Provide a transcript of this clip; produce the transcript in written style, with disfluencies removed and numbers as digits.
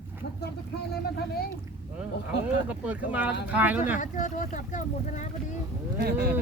มา subscribe อะไรมาทำเอง เออเอาก็เปิดขึ้นมาแล้วก็ถ่ายแล้วเนี่ย หาเจอโทรศัพท์เจ้าหมดเวลาพอดี เออ